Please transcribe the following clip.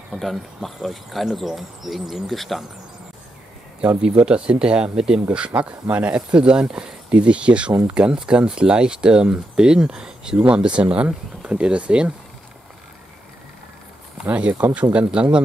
Und dann macht euch keine Sorgen wegen dem Gestank. Ja, und wie wird das hinterher mit dem Geschmack meiner Äpfel sein, die sich hier schon ganz, ganz leicht bilden? Ich zoome mal ein bisschen ran, könnt ihr das sehen? Na, hier kommt schon ganz langsam.